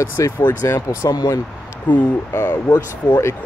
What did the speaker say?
Let's say, for example, someone who works for a